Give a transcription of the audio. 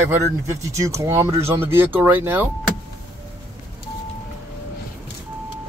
552 kilometers on the vehicle right now.